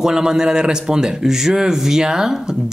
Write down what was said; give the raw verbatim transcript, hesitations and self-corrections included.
Con la manera de responder. Je viens.